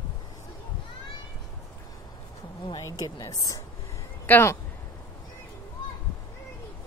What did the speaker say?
Oh my goodness. Go.